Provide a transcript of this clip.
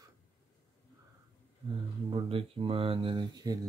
Buradaki mahallede kedi.